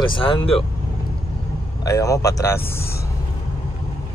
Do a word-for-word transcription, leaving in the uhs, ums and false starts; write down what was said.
Regresando. Ahí vamos para atrás.